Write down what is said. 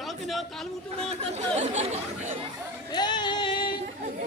काल उठून। ए।